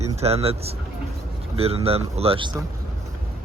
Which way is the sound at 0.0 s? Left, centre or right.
Centre.